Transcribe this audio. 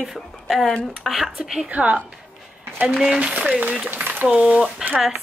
I had to pick up a new food for Percy.